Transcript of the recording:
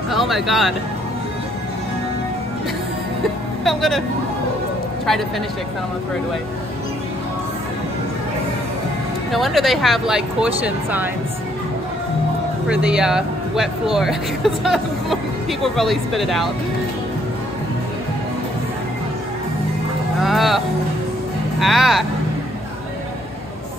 Oh my God. I'm gonna try to finish it because I don't want to throw it away. No wonder they have like caution signs for the wet floor, because people probably spit it out. Ah.